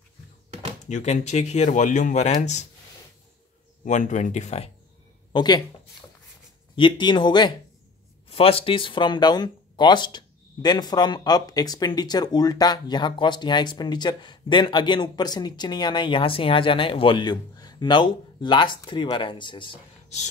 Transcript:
You can check here volume variance 125। Okay, ये तीन हो गए। First is from down cost, then from up expenditure, उल्टा, यहां कॉस्ट यहां expenditure, then again ऊपर से नीचे नहीं आना है, यहां से यहां जाना है, volume. Now last three variances.